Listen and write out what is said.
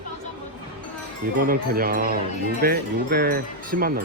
이거는 그냥 요배 10만 원.